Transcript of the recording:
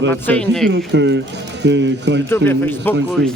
Informacyjnych, YouTubie, Facebooku.